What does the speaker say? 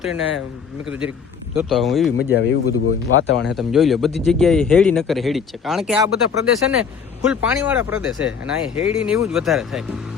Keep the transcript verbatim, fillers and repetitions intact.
ઉતરીને મેં કીધું જરીક જોતો હું, એવી મજા આવે એવું બધું બહુ વાતાવરણ છે. તમે જોઈ લો, બધી જગ્યાએ હેડી ન કરે હેડી જ છે, કારણ કે આ બધા પ્રદેશ છે ને ફૂલ પાણીવાળા પ્રદેશ છે અને અહીં હેડીને એવું જ વધારે થાય.